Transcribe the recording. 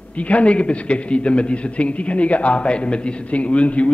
De kan ikke beskæftige dem med disse ting. De kan ikke arbejde med disse ting, uden de.